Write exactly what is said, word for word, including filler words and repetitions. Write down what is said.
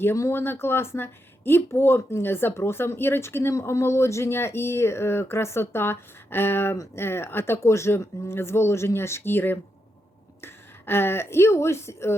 Вона класна. І по м, запросам Ірочкиним омолодження і е, красота, е, е, а також м, зволоження шкіри. Е, І ось.